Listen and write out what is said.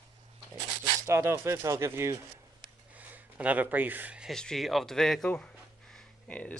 Okay, to start off with, I'll give you another brief history of the vehicle. It is